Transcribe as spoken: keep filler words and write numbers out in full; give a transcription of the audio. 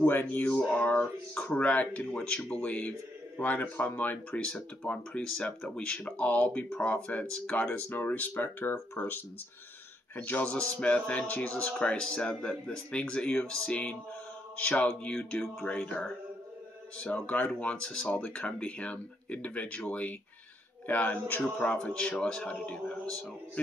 When you are correct in what you believe, line upon line, precept upon precept, that we should all be prophets. God is no respecter of persons. And Joseph Smith and Jesus Christ said that the things that you have seen shall you do greater. So God wants us all to come to him individually, and true prophets show us how to do that. So.